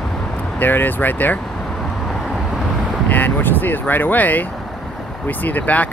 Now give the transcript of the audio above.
There it is right there. And what you'll see is right away, we see the back